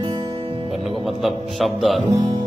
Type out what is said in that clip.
भन्नुको मतलब शब्दहरू।